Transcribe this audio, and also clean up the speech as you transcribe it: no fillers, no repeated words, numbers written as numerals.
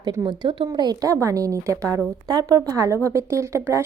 এর মধ্যেও তোমরা এটা বানিয়ে নিতে পারো। তারপর ভালোভাবে তেলটা ব্রাশ।